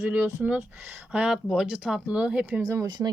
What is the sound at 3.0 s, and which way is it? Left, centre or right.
Speech, right.